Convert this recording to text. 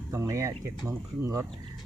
ตรงนี้7 โมงครึ่งรถ